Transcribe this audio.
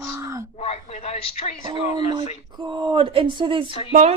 Right where those trees are gone missing. Oh my God. And so there's